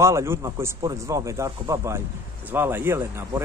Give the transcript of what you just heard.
Hvala ljudima koji su ponudili, zvao me Darko Babaj, zvala Jelena.